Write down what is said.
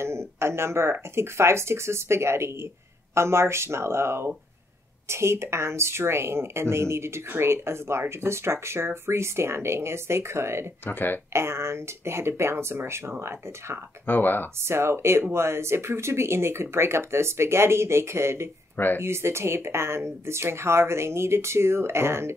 A number, I think 5 sticks of spaghetti, a marshmallow, tape and string, and they needed to create as large of a structure freestanding as they could. Okay. And they had to balance a marshmallow at the top. Oh, wow. So it proved to be, and they could break up the spaghetti, they could use the tape and the string however they needed to. And